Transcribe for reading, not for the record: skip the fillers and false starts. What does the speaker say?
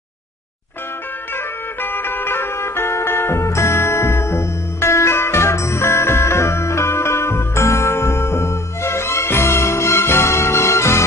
(no speech)